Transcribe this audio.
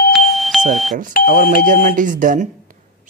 circles. Our measurement is done.